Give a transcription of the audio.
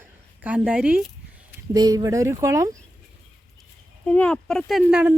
കാന്താരി. ദേ ഇവിടെ ഒരു കുളം. ഇനി അപ്പുറത്ത് എന്താണെന്ന്.